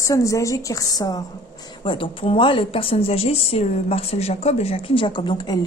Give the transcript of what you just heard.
Personnes âgées qui ressort. Ouais, donc pour moi, les personnes âgées, c'est Marcel Jacob et Jacqueline Jacob. Donc, elle